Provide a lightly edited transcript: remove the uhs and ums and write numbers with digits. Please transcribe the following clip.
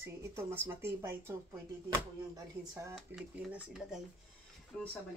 Ito mas matibay ito. Pwede din po yung dalhin sa Pilipinas, ilagay doon sa.